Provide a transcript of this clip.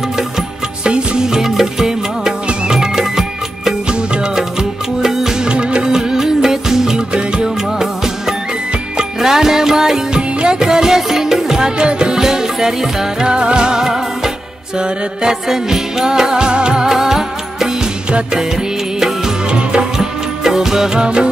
සිසිලෙන් තෙමා පුබුදා උපුල් නෙත් යුග යොමා රණ මයුරියක ලෙසින් හද තුල සැරිසරා සරතැස නිවා දිවි කතරේ ඔබ හමු.